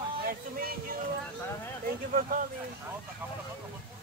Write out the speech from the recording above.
Nice to meet you. Thank you for coming.